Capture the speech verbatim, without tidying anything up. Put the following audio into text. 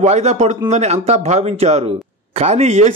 వాయిదా పడుతుందని అంతా భావించారు. కానీ ఏ